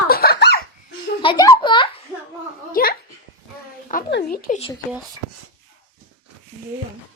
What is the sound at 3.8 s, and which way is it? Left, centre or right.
Speech, left.